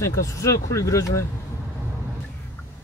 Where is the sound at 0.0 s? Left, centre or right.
Left.